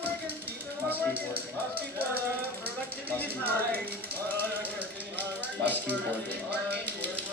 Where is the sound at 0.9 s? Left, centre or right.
Left.